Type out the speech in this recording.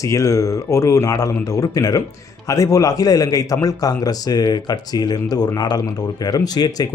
ஒரு நாடாளுமன்ற உறுப்பினரும், அதேபோல் அகில இலங்கை தமிழ் காங்கிரஸ் கட்சியிலிருந்து ஒரு நாடாளுமன்ற உறுப்பினரும் சுயேட்சை.